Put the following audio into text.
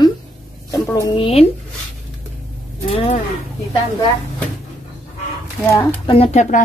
Cemplungin. Nah, ditambah ya penyedap.